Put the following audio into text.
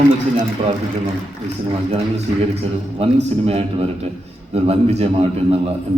വെച്ച് ഞാൻ പ്രാർത്ഥിക്കുന്നു, ഈ സിനിമ ജനങ്ങൾ സ്വീകരിച്ചൊരു വൻ സിനിമയായിട്ട് വരട്ടെ, ഇതൊരു വൻ വിജയമാകട്ടെ എന്നുള്ള.